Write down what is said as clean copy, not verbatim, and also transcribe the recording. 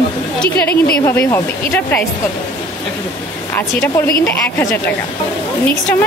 টিকলাটা কিন্তু এভাবেই হবে। এটার প্রাইস কত? আচ্ছা, এটা পড়বে কিন্তু 1000 টাকা। নেক্সট আমরা